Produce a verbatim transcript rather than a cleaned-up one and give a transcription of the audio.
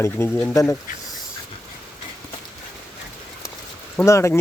കാണിക്കണ? എന്താ ഒന്ന് അടങ്ങി.